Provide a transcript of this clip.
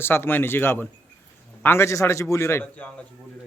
7 महिन्याची गाभण, अंगाची साडाची बोली राहील. अंगाची बोली.